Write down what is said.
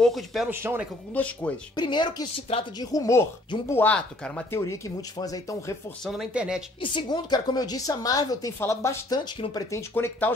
Pouco de pé no chão, né? Com duas coisas. Primeiro que isso se trata de rumor, de um boato, cara, uma teoria que muitos fãs aí estão reforçando na internet. E segundo, cara, como eu disse, a Marvel tem falado bastante que não pretende conectar os